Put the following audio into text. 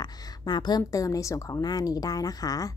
มาเพิ่มเติมในส่วนของหน้านี้ได้นะคะ